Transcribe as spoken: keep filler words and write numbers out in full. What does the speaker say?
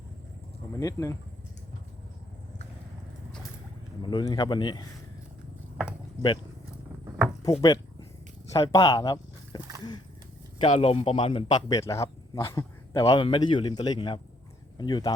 ลงไปนิดนึง มาลุ้นกันครับวันนี้ เบ็ด ผูกเบ็ด ชายป่านะครับ ก็อารมณ์ประมาณเหมือนปักเบ็ดแหละครับเนาะแต่ว่ามันไม่ได้อยู่ริมตลิ่งนะครับ มันอยู่ตาม